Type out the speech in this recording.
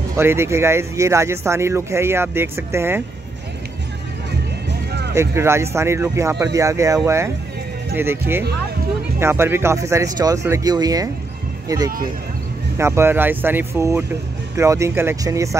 और ये देखिए गाइस, ये राजस्थानी लुक है, ये आप देख सकते हैं, एक राजस्थानी लुक यहाँ पर दिया गया हुआ है। ये देखिए यहाँ पर भी काफ़ी सारी स्टॉल्स लगी हुई हैं। ये देखिए यहाँ पर राजस्थानी food, clothing collection, ये।